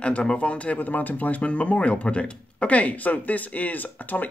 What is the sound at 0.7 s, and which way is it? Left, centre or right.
Speech, left.